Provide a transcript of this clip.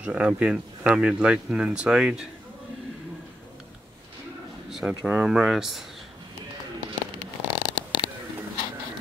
Ambient lighting inside. Center armrest.